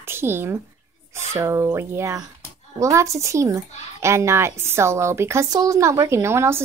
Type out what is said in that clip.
team. So yeah, we'll have to team and not solo because solo's not working. No one else is.